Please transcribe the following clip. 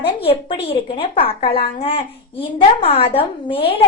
எப்படி இருக்குன்னு பார்க்கலாங்க. இந்த மாதம் மேல.